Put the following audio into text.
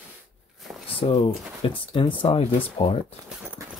So it's inside this part.